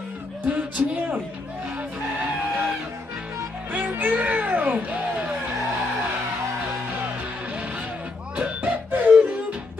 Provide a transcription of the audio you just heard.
Big Jim. Big Jim.